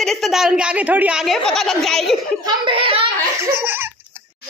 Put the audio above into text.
रिश्तेदारों के आगे थोड़ी आगे पता लग जाएगी। हम।